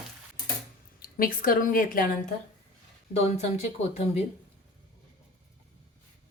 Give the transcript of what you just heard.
Mix करून घेतल्यानंतर 2 चमचे कोथिंबीर.